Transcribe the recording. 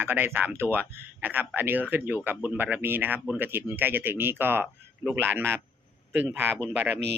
ก็ได้3ตัวนะครับ อันนี้ก็ขึ้นอยู่กับบุญบารมีนะครับ บุญกฐินใกล้จะถึงนี้ก็ลูกหลานมา พึ่งพาบุญบารมี